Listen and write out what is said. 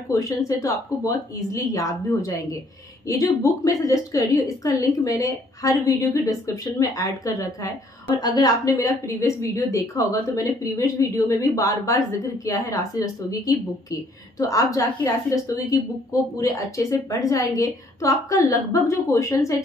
Question है तो आपको बहुत ईजिली याद भी हो जाएंगे। ये जो बुक मैं सजेस्ट कर रही हूँ इसका लिंक मैंने हर वीडियो के डिस्क्रिप्शन में ऐड कर रखा है। और अगर आपने मेरा प्रीवियस वीडियो देखा होगा तो मैंने प्रीवियस वीडियो में भी बार बार जिक्र किया है राशि रस्तोगी की बुक की। तो आप जाके राशि रस्तोगी की बुक को पूरे अच्छे से पढ़ जाएंगे तो आपका लगभग जो क्वेश्चन है।